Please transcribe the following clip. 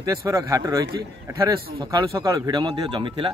ଭୂତେଶ୍ୱର ଘାଟ ରହିଛି। ଏଠାରେ ସକାଳୁ ସକାଳୁ ଭିଡ଼ ମଧ୍ୟ ଜମିଥିଲା।